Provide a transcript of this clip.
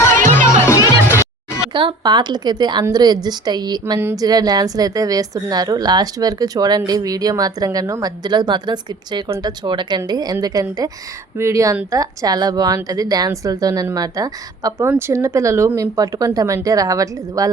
ఇంకా పాటలకైతే అందరూ అడ్జస్ట్ అయ్యి మంచిగా డ్యాన్సులు అయితే వేస్తున్నారు. లాస్ట్ వరకు చూడండి వీడియో మాత్రం గాను, మధ్యలో మాత్రం స్కిప్ చేయకుండా చూడకండి, ఎందుకంటే వీడియో అంతా చాలా బాగుంటుంది డ్యాన్సులతోనమాట. పాపం చిన్నపిల్లలు మేము పట్టుకుంటామంటే రావట్లేదు. వాళ్ళు.